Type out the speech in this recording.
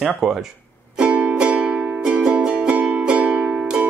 Sem acorde.